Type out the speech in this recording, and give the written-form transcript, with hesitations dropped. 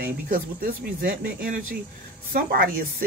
Because with this resentment energy, somebody is sitting.